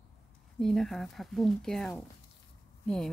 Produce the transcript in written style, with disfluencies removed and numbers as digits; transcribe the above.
นี่นะคะ ผักบุ้งแก้ว นี่